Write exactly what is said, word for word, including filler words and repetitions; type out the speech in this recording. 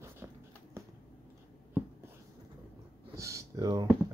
Still.